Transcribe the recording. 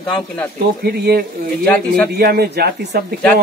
गांव के नाते। तो फिर ये मीडिया में जाति शब्द क्यों?